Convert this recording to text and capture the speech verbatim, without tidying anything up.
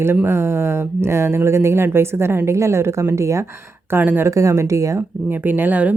നിങ്ങൾക്ക് എന്തെങ്കിലും അഡ്വൈസ് തരാനുണ്ടെങ്കിൽ എല്ലാവരും കമൻറ്റ് ചെയ്യുക, കാണുന്നവരൊക്കെ കമൻറ്റ് ചെയ്യുക. പിന്നെ എല്ലാവരും.